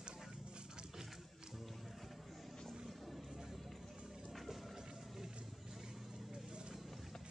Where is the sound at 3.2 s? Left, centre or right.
Centre.